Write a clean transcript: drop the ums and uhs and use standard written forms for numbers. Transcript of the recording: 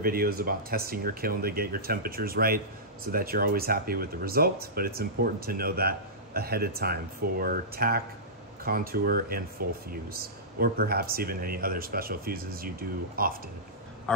Videos about testing your kiln to get your temperatures right so that you're always happy with the result, but it's important to know that ahead of time for tack, contour, and full fuse, or perhaps even any other special fuses you do often. All